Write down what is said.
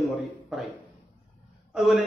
എന്ന് പറയും. അതുപോലെ.